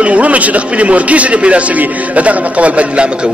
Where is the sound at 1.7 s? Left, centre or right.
Right.